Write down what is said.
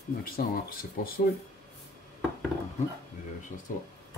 Znači, samo ovako se posoli. Aha, vidi još ostalo.